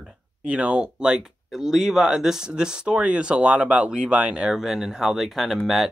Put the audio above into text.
You know, like, Levi, this story is a lot about Levi and Erwin and how they kind of met.